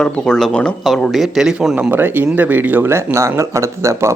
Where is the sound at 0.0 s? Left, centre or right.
Centre.